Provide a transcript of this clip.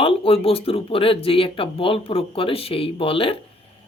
ওই বস্তুর উপরে যেই একটা বল প্রয়োগ করে সেই বলের।